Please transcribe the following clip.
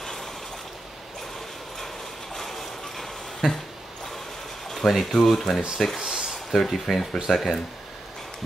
22, 26, 30 frames per second.